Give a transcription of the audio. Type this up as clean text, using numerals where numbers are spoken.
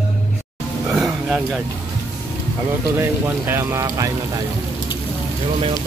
Ayan guys. Kaluto na yung kwan kaya makakain na tayo. Pero meron.